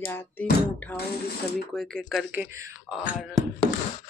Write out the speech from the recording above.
जाती हूँ, उठाऊंगी सभी को एक एक करके। और।